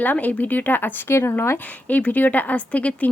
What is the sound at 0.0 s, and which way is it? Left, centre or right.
Speech, left.